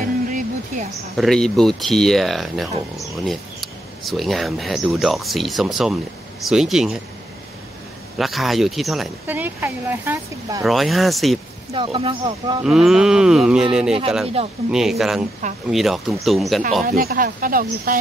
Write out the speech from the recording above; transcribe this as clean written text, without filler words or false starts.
เป็นรีบูเทียค่ะ รีบูเทียนะโหเนี่ย สวยงามนะฮะดูดอกสีส้มๆเนี่ยสวยจริงๆฮะ ราคาอยู่ที่เท่าไหร่ ตัวนี้ขายอยู่150 บาท 150 ดอกกำลังออกรอบ เนี่ยกำลังนี่กำลังมีดอกตุ่มๆกันออกอยู่ ค่ะก็ดอกอยู่ใต้